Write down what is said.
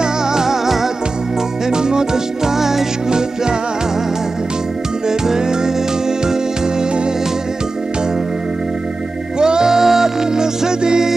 E mo te stai scordando me. Quando si